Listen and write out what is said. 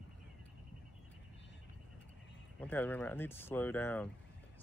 One thing I remember, I need to slow down.